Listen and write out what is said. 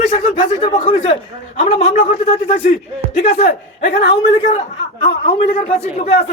Police একজন ফ্যাসিস্টের পক্ষ নিছে, আমরা মামলা করতে চাইতে চাইছি, ঠিক আছে? এখানে আওয়ামী লীগের ফ্যাসিস্ট লোকে আছে।